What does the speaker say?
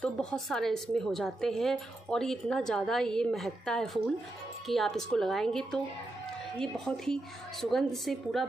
तो बहुत सारे इसमें हो जाते हैं और ये इतना ज़्यादा ये महकता है फूल कि आप इसको लगाएंगे तो ये बहुत ही सुगंध से पूरा।